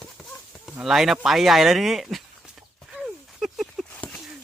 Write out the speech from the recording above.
อะไรนะไปใหญ่แล้วทีนี้